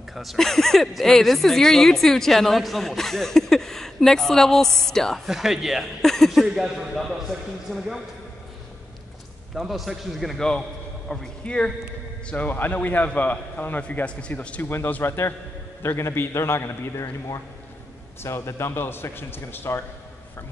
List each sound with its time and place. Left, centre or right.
0.1 s a woman's voice: centre
6.0 s a sound: centre
6.4 s a woman's voice: centre
9.6 s a woman's voice: centre
11.1 s speech: centre
12.3 s a man's voice: left
14.6 s a man's voice: left